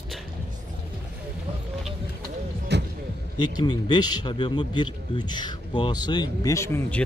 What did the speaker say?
2005, объему 1.3, баасы 5700.